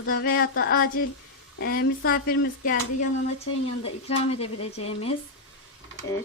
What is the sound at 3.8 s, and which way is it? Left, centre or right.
Speech, centre.